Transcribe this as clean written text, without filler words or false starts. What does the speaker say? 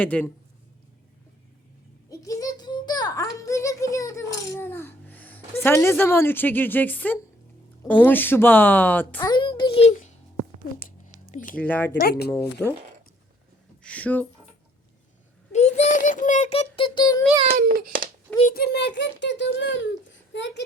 Girmedin. İkisinde ambule gidiyordum onlara. Sen ne zaman 3'e gireceksin? 10 Şubat. Ambilin. Piller de benim oldu. Şu Bir de merak tuttum anne. Bir de merak tuttum. Merak.